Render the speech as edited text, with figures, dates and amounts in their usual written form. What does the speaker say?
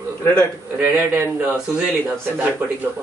Red Hat. Red Hat and Suse Linux at that particular point.